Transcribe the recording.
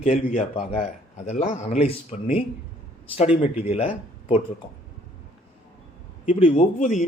கேள்வி கேட்பாங்க, அதெல்லாம் அனலைஸ் பண்ணி ஸ்டடி மெட்டீரியலை போட்டிருக்கோம். இப்படி ஒவ்வொரு.